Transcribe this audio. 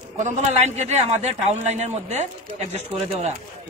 Kadamtala line কেটে আমাদের town লাইনের মধ্যে অ্যাডজাস্ট করে দেয় ওরা।